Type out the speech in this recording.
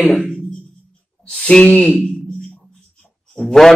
C 1.